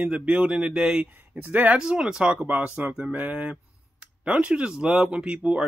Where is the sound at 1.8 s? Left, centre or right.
Centre.